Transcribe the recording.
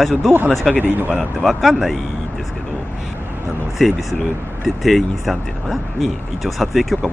最初どう話しかけていいのかなって分かんないんですけど、整備する店員さんっていうのかなに一応撮影許可。